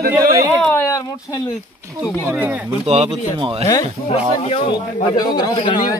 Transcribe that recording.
हाँ यार, मोटरसाइकिल। मन तो आप तुम है।